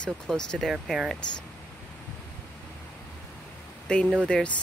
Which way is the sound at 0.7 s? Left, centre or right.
Centre.